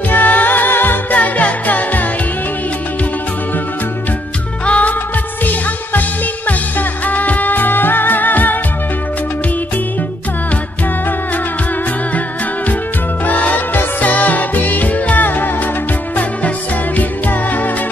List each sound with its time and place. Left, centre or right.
0.1 s music: left
4.6 s music: left
13.3 s music: left